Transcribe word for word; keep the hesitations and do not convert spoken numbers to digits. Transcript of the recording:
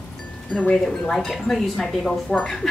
the way that we like it. I'm gonna use my big old fork.